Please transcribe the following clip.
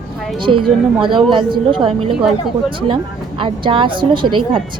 সেই জন্য মজাও লাগছিল, সবাই মিলে গল্প করছিলাম আর যা আসছিলো সেটাই খাচ্ছি।